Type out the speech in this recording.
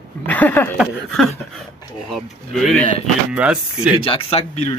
Oha, böyle girmezsin. Kıracaksak bir.